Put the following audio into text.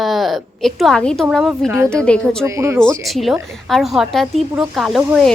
একটু আগেই তোমরা আমার ভিডিওতে দেখেছো পুরো রোদ ছিল, আর হঠাৎই পুরো কালো হয়ে।